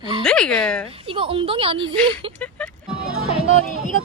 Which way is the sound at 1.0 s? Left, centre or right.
Centre.